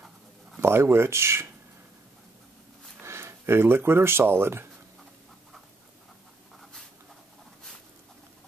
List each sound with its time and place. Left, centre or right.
0.6 s speech: right
3.0 s speech: right